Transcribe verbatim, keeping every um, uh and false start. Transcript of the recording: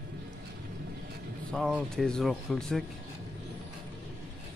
Sal tezroq qilsak.